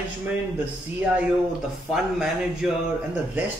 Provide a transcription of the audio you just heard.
Management, the CIO, the fund manager, and the rest